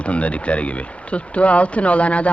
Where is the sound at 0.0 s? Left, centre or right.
Left.